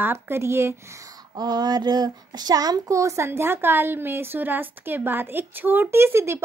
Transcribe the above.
करिए। और शाम को संध्या काल में सूर्यास्त के बाद एक छोटी सी।